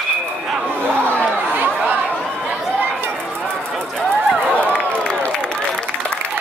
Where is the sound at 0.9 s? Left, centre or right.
Left.